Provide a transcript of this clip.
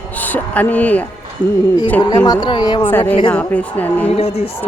అని ఈ గుళ్ళె మాత్రం ఏం సరే అనట్లేదు. ఆపేసినాను నేను. వీడియో తీస్తూ.